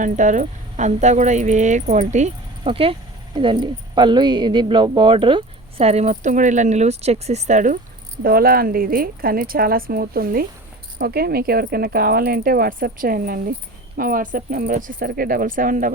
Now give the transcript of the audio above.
అంటారు. అంతా కూడా ఇవే క్వాలిటీ. ఓకే, ఇదండి పళ్ళు, ఇది బార్డర్. శారీ మొత్తం కూడా ఇలా నిలువు చెక్స్ ఇస్తాడు. డోలా అండి ఇది, కానీ చాలా స్మూత్ ఉంది. ఓకే, మీకు ఎవరికైనా కావాలి అంటే వాట్సాప్ చేయండి అండి. మా వాట్సాప్ నెంబర్ వచ్చేసరికి 77.